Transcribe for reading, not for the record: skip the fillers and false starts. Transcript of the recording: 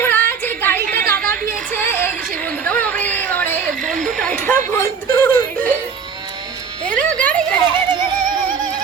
যে গাড়িটা দাদা দিয়েছে, এই যে সেই বন্ধুটা, ওরে বাবারে বাবারে, বন্ধুটা, এটা বন্ধু। এরে গাড়ি গাড়ি গাড়ি গাড়ি।